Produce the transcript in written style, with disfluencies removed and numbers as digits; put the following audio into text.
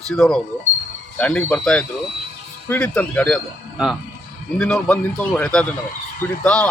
ಸಿದವರು ಅವರು ಲ್ಯಾಂಡಿಂಗ್ ಬರ್ತಾ ಇದ್ರು. ಸ್ಪೀಡ್ ಇತ್ತಂತ ಗಾಡಿ ಅದು. ಮುಂದಿನವ್ರು ಬಂದು ನಿಂತವ್ರು ಹೇಳ್ತಾ ಇದ್ರು, ನಾವು ಸ್ಪೀಡ್ ಇತ್ತ.